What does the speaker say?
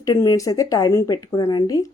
15 minutes అయితే timing పెట్టుకున్నానండి.